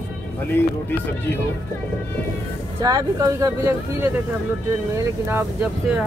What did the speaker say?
भली रोटी सब्जी हो। चाय भी कभी कभी पी लेते थे हम लोग ट्रेन में, लेकिन अब जब से।